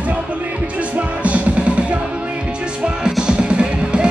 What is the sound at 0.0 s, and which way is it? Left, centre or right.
Music, right.